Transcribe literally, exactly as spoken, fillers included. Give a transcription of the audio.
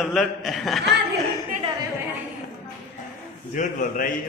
सब लोग। हाँ, इतने डरे हुए हैं। झूठ बोल रही है।